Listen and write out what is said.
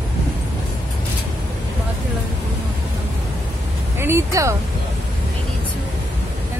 ബാക്കിയുള്ളവർ പോയി നോക്കണം. എണീറ്റോ? എണീച്ചു.